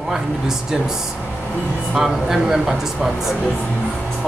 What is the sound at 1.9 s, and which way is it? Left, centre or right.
Speech, centre.